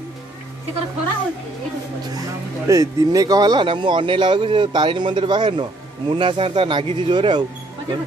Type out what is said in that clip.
ଏ ଦିନେ କଣ ହେଲା ନା, ମୁଁ ଅନେଇଲା ବେଳକୁ ସେ ତାରିଣୀ ମନ୍ଦିର ପାଖରେ ନୁହଁ, ମୁନା ସାଙ୍ଗରେ ତା ନାଗିଛି ଜୋରେ ଆଉ।